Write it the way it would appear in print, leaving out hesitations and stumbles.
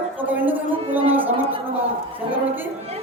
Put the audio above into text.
ఒక వెండుదము పూలమాల సమర్పణ చంద్రుడికి.